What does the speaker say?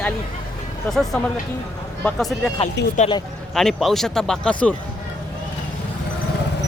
आली तसंच समजलं की बकासूर इथे खालती उतरलाय आणि पाहू शकता बकासूर.